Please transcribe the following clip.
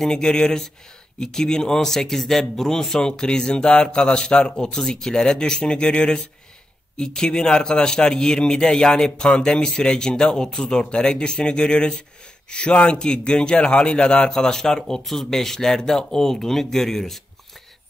Görüyoruz. 2018'de Brunson krizinde arkadaşlar 32'lere düştüğünü görüyoruz. 2000 arkadaşlar 20'de yani pandemi sürecinde 34'lere düştüğünü görüyoruz. Şu anki güncel haliyle de arkadaşlar 35'lerde olduğunu görüyoruz.